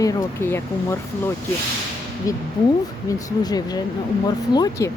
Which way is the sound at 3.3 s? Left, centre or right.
Centre.